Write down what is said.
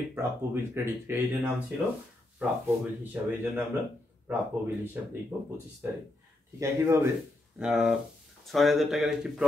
প্রাপ্য বিল ক্রেডিট, ক্রেডিটের নাম ছিল প্রাপ্য বিল হিসাবে, এই জন্য আমরা প্রাপ্য বিল হিসাব লিখবো 25 তারিখ। ঠিক একইভাবে 6,000 টাকার একটি।